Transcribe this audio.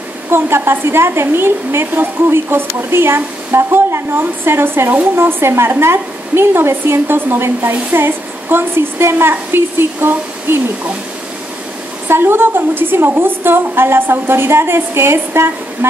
Con capacidad de 1000 metros cúbicos por día, bajo la NOM 001 Semarnat 1996, con sistema físico-químico. Saludo con muchísimo gusto a las autoridades que esta